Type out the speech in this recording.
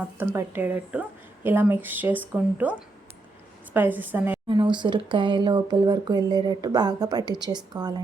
మొత్తం పట్టేటట్టు ఇలా మిక్స్ చేసుకుంటూ స్పైసెస్ అనేవి మన ఉసిరికాయ లోపల వరకు వెళ్ళేటట్టు బాగా పట్టించేసుకోవాలి.